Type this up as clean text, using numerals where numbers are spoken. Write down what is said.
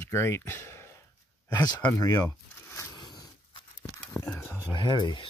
Great. That's unreal. That's also heavy.